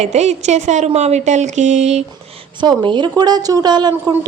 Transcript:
అయితే ఇచ్చేశారు మా విఠల్కి. సో మీరు కూడా చూడాలనుకుంటే.